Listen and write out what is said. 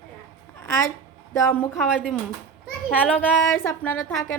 আজ দাও, আম্মু খাওয়াই দিমু। হ্যালো গাইস, আপনারা থাকেন।